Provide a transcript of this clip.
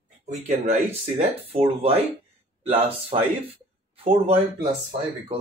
We can write, see that 4y plus 5, 4y plus 5 equals.